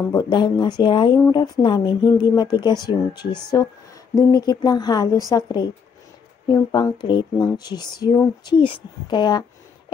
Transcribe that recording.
Dahil nga sira yung ref namin, hindi matigas yung cheese. So, dumikit lang halos sa crate, yung pang-crate ng cheese, yung cheese. Kaya,